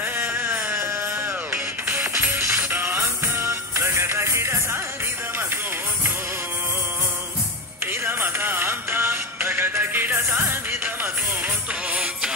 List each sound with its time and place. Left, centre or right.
0.2 s music: right
2.3 s music: right
7.8 s music: right
11.9 s music: centre